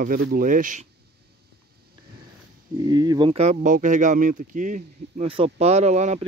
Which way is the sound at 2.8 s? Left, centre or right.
Centre.